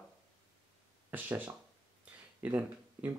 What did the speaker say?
الشاشة. إذا.